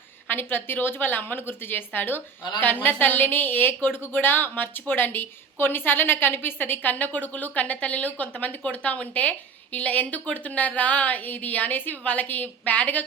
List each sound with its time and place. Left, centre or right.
0.3 s a woman's voice: left